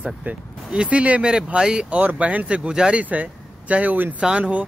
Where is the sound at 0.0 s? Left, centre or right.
Right.